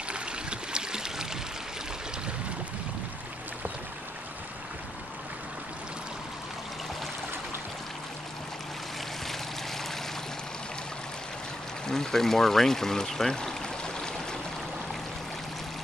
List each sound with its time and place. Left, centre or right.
0.1 s stream: right
11.9 s speech: centre